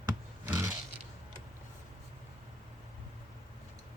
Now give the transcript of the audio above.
(no speech)